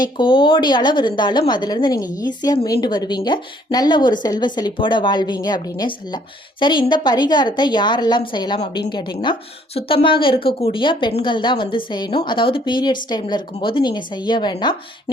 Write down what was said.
கோடி அளவு இருந்தாலும் அதிலிருந்து நீங்கள் ஈஸியாக மீண்டு வருவீங்க. நல்ல ஒரு செல்வ செழிப்போட வாழ்வீங்க அப்படின்னே சொல்லலாம். சரி, இந்த பரிகாரத்தை யாரெல்லாம் செய்யலாம் அப்படின்னு கேட்டிங்கன்னா, சுத்தமாக இருக்கக்கூடிய பெண்கள் தான் வந்து செய்யணும். அதாவது பீரியட்ஸ் டைமில் இருக்கும்போது நீங்கள் செய்ய வேண்டாம்.